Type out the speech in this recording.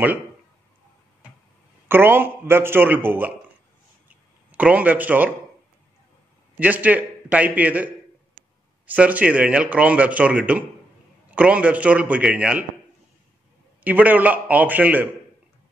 നമ്മൾ Chrome web സ്റ്റോറിൽ പോവുക. Chrome web store just type ചെയ്ത് സെർച്ച് ചെയ്ത് കഴിഞ്ഞാൽ Chrome web store കിട്ടും. ക്രോം വെബ് സ്റ്റോറിൽ പോയി കഴിഞ്ഞാൽ ഇവിടെയുള്ള ഓപ്ഷനിൽ